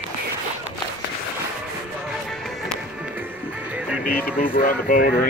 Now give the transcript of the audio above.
If you need to move around the boat or